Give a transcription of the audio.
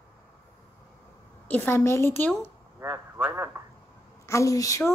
If I mail it you? Yes, why not? Are you sure?